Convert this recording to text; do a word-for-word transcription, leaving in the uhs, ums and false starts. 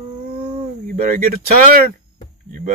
You better get a turn. You better.